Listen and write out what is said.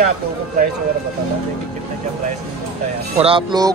आप लोगों को प्राइस वगैरह बताता हूँ, देखिए कितने क्या प्राइस में मिलता है। और आप लोग।